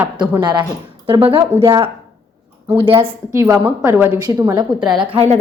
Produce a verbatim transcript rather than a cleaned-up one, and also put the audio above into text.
प्राप्त होणार आहे. तर बघा, उद्या उद्या किंवा मग परवा दिवशी तुम्हाला कुत्र्याला खायला.